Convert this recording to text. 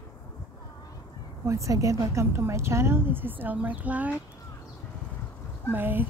Once again, welcome to my channel. This is Elmer Clark. My